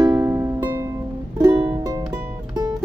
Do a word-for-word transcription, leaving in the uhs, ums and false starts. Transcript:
(no speech)